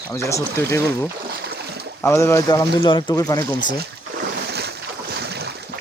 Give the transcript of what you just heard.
আমি যেটা সত্যি ওইটাই বলবো। আমাদের বাড়িতে আলহামদুলিল্লাহ অনেকটুকুই পানি কমছে।